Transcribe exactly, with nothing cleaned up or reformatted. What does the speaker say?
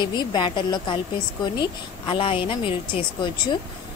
ఇవి బ్యాటర్లో కలిపేసుకొని అలా అయినా మీరు చేసుకోవచ్చు.